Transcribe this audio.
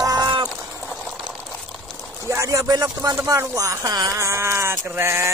Ya, dia belok teman-teman. Wah, keren.